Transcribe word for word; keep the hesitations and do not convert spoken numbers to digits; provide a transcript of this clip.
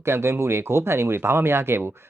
ကန်သွင်းမှုတွေဂိုးဖန်တီးမှုတွေဘာမှမရခဲ့ဘူး။